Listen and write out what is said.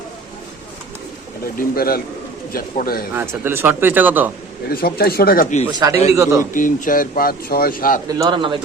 এটা ডিম বেড়াল জ্যাকপটে। আচ্ছা, তাহলে শর্ট পিসটা কত? এটা সব 400 টাকা পিস। ওই starting কত? 2, 3, 4, 5, 6, 7। এটা লড়ান না ভাই।